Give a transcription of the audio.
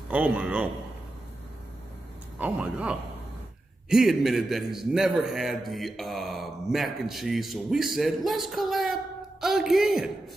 Oh my God. Oh my God. He admitted that he's never had the mac and cheese, so we said, let's collab again.